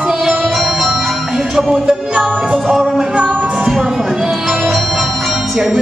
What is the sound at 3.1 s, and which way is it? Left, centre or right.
Music, right.